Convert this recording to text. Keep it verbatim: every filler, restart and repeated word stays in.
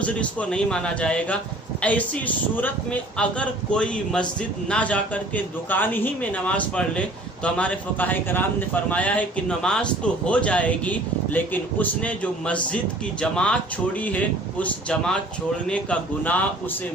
इसको नहीं माना जाएगा। ऐसी सूरत में अगर कोई मस्जिद ना जा कर के दुकान ही में नमाज पढ़ ले तो हमारे फ़ुक़हा कराम ने फरमाया है कि नमाज तो हो जाएगी, लेकिन उसने जो मस्जिद की जमात छोड़ी है उस जमात छोड़ने का गुनाह उसे।